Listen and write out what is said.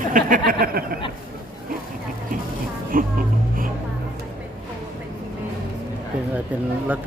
เป็นอะไรเป็นรัฐ